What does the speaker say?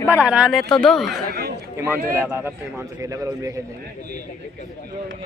बार हराने तो दो। ईमान से खेला, ईमान से खेला, अगर खेल।